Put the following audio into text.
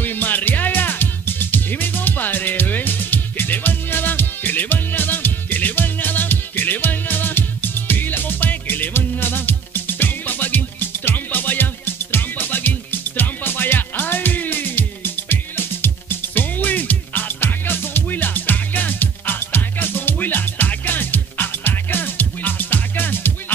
Luis Marriaga y mi compadre, ve, que le van a dar, que le van a dar, que le van a dar, que le van a dar. Pila, compadre, que le van a dar. Trampa pa' aquí, trampa pa' allá, trampa pa' aquí, trampa pa' allá. ¡Ay! Son Will, ataca, Son Will, ataca, ataca, Son Will, ataca, ataca, ataca.